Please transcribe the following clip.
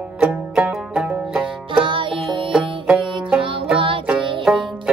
ཕ་ཡུལ་ཁ་བ་ཅན།